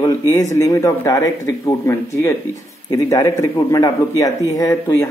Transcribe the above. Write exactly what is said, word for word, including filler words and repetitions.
Age limit of direct recruitment, ठीक है, यदि डायरेक्ट रिक्रूटमेंट आप लोग की आती है तो यहाँ।